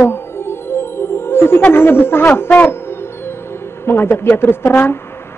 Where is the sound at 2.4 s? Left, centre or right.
Left.